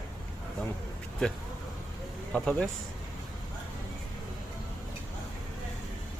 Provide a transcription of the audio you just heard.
Tamam, bitti. Patates.